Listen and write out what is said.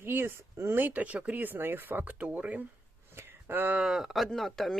Ниточок різної фактури. Одна там.